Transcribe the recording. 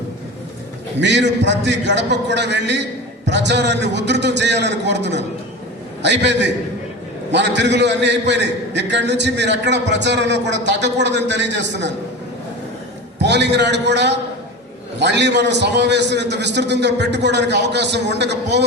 మీరు ప్రతి గడపకు కూడా వెళ్ళి ప్రచారాన్ని ఉధృతం చేయాలని కోరుతున్నాను. అయిపోయింది, మన తిరుగులు అన్నీ అయిపోయినాయి. ఇక్కడి నుంచి మీరు ఎక్కడ ప్రచారంలో కూడా తగ్గకూడదని తెలియజేస్తున్నాను. పోలింగ్ నాడు కూడా మళ్ళీ మనం సమావేశం ఇంత విస్తృతంగా పెట్టుకోవడానికి అవకాశం ఉండకపోవచ్చు.